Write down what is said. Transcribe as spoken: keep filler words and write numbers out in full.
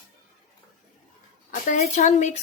आता हे छान मिक्स.